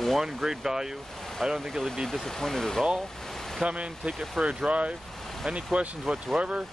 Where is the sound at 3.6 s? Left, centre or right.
Right.